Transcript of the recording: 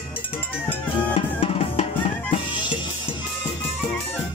(no speech)